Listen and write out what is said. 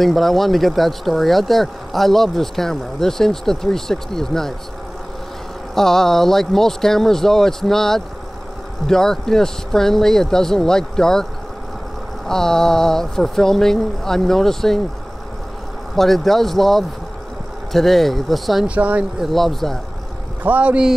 But I wanted to get that story out there. I love this camera. This Insta360 is nice. Like most cameras though, it's not darkness friendly. It doesn't like dark for filming, I'm noticing. But it does love today. The sunshine, it loves that. Cloudy.